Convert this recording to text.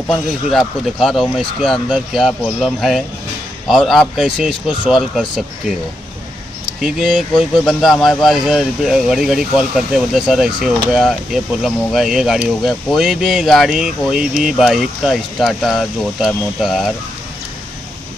Open करके फिर आपको दिखा रहा हूँ मैं इसके अंदर क्या प्रॉब्लम है और आप कैसे इसको सॉल्व कर सकते हो। क्योंकि कोई कोई बंदा हमारे पास घड़ी घड़ी कॉल करते हैं, बोलते सर ऐसे हो गया, ये प्रॉब्लम हो गया, ये गाड़ी हो गया। कोई भी गाड़ी, कोई भी बाइक का स्टार्टर जो होता है मोटर।